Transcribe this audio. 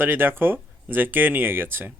দেখো যে কে নিয়ে গেছে।